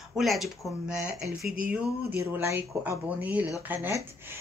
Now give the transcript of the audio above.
ولا عجبكم الفيديو ديروا like و abonner للقناة.